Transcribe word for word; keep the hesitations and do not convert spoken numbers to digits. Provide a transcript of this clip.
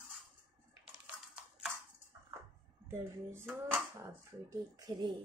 The results are pretty crazy.